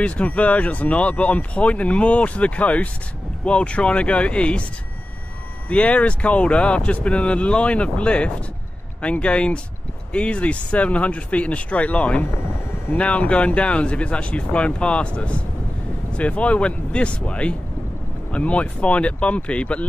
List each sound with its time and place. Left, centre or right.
0.0 s speech: centre
5.7 s speech: centre